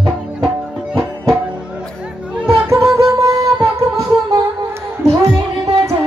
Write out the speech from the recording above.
ঢোলের।